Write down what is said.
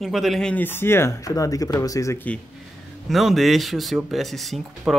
Enquanto ele reinicia, deixa eu dar uma dica pra vocês aqui. Não deixe o seu PS5 Pro.